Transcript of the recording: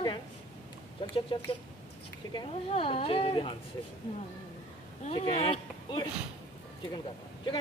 चल चल चल चल, चिकन बच्चे ध्यान से, चिकन चिकन का।